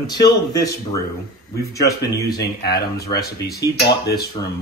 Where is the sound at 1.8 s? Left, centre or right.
Centre.